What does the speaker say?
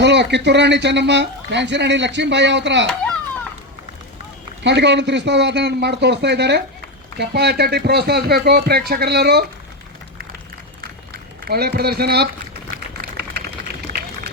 ಕಿತ್ತೂರು ರಾಣಿ ಚೆನ್ನಮ್ಮ, ಝಾನ್ಸಿ ರಾಣಿ ಲಕ್ಷ್ಮೀಬಾಯಿ ಅವತರ ಖಡ್ಗವನ್ನು ತಿರುಸ್ತಾ ಅದನ್ನು ಮಾಡಿ ತೋರಿಸ್ತಾ ಇದ್ದಾರೆ. ಚಪ್ಪಾಳೆ ತಟ್ಟಿ ಪ್ರೋತ್ಸಾಹಿಸಬೇಕು ಪ್ರೇಕ್ಷಕರೆಲ್ಲರೂ. ಒಳ್ಳೆ ಪ್ರದರ್ಶನ.